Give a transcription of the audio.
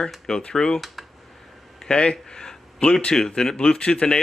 Go through. Okay. Bluetooth, and Bluetooth enabled.